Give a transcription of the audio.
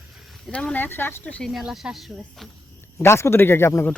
এটা মানে 188 নেলা 700 বেশি। গাছ কত টাকা কি আপনার?